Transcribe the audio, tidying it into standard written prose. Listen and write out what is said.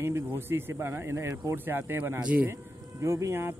भी घोसी से एयरपोर्ट से आते हैं बनारस से, जो भी यहाँ।